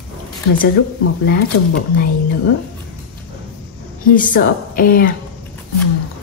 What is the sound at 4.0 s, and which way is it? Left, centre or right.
A woman's voice, left.